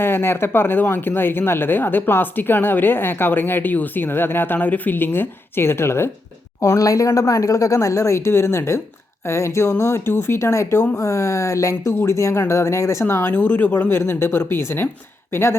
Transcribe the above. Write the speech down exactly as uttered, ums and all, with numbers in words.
നേരത്തെ പറഞ്ഞത് വാങ്ങിക്കുന്നതായിരിക്കും നല്ലത്. അത് പ്ലാസ്റ്റിക്കാണ് അവർ കവറിംഗ് ആയിട്ട് യൂസ് ചെയ്യുന്നത്. അതിനകത്താണ് അവർ ഫില്ലിങ് ചെയ്തിട്ടുള്ളത്. ഓൺലൈനിൽ കണ്ട ബ്രാൻഡുകൾക്കൊക്കെ നല്ല റേറ്റ് വരുന്നുണ്ട്. എനിക്ക് തോന്നുന്നു ടു ഫീറ്റാണ് ഏറ്റവും ലെങ്ത് കൂടിയത് ഞാൻ കണ്ടത്. അതിന് ഏകദേശം നാനൂറ് രൂപയോളം വരുന്നുണ്ട് പെർ പീസിന്. പിന്നെ അതിന്.